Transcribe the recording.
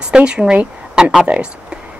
stationery, and others.